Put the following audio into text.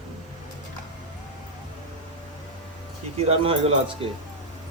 কি কি রান্না হয়ে গেল আজকে?